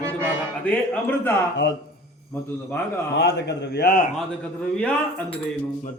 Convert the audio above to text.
ಒಂದು ಭಾಗ ಅದೇ ಅಮೃತ, ಹೌದು. ಮತ್ತೊಂದು ಭಾಗ ಮಾದಕ ದ್ರವ್ಯ. ಮಾದಕ ದ್ರವ್ಯ ಅಂದ್ರೆ ಏನು?